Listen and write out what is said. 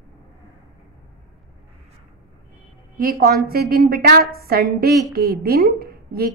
ये कौन से दिन बेटा? संडे के दिन ये।